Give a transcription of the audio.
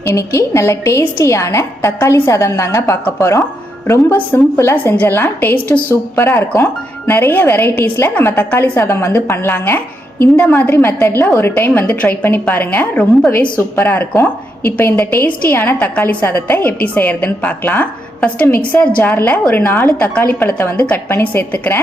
இன்னைக்கு நல்ல டேஸ்டியான தக்காளி சாதம் தாங்க பார்க்க போகிறோம். ரொம்ப சிம்பிளாக செஞ்சிடலாம், டேஸ்ட்டு சூப்பராக இருக்கும். நிறைய வெரைட்டிஸில் நம்ம தக்காளி சாதம் வந்து பண்ணலாங்க. இந்த மாதிரி மெத்தடில் ஒரு டைம் வந்து ட்ரை பண்ணி பாருங்கள், ரொம்பவே சூப்பராக இருக்கும். இப்போ இந்த டேஸ்டியான தக்காளி சாதத்தை எப்படி செய்யறதுன்னு பார்க்கலாம். ஃபஸ்ட்டு மிக்சர் ஜாரில் ஒரு 4 தக்காளி பழத்தை வந்து கட் பண்ணி சேர்த்துக்கிறேன்.